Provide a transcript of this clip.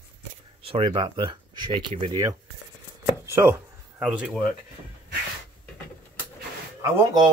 Sorry about the shaky video. So, how does it work? I won't go